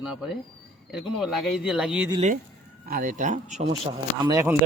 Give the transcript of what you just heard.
না পারে, এরকমভাবে লাগিয়ে দিলে আর এটা সমস্যা হয় না। আমরা এখন।